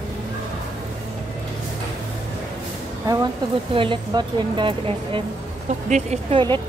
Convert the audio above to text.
I want to go toilet but in the SM. Because this is toilet.